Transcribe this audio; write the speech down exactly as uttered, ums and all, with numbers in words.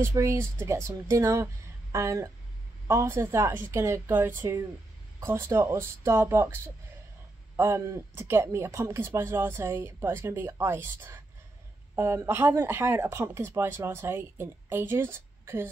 Sainsbury's to get some dinner, and after that she's gonna go to Costa or Starbucks um, to get me a pumpkin spice latte, but it's gonna be iced. Um, I haven't had a pumpkin spice latte in ages because.